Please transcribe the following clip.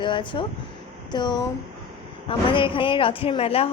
আছো। তো আমাদের এখানে রথের মেলা।